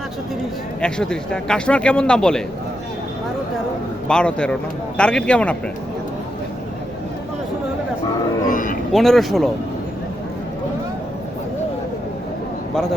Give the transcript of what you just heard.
130। 130 টাকা। কাস্টমার কেমন দাম বলে? 12-13। 12-13 না? টার্গেট কেমন আপনার? 15-16। 12।